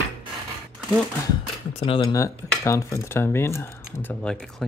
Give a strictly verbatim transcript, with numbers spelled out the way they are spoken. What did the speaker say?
Oh, that's another nut. It's gone for the time being until I can clean.